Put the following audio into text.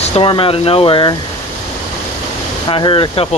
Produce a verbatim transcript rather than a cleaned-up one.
Storm out of nowhere. I heard a couple.